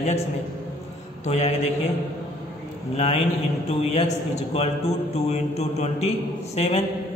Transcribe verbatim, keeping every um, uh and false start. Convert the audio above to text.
X में। तो हो जाएगा देखिए nine into x is equal to two into twenty seven.